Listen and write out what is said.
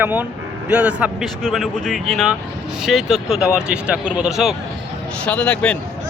কেমন, 2026 কুরবানি উপযোগী কিনা সেই তথ্য দেওয়ার চেষ্টা করবো। দর্শক সাথে থাকবেন।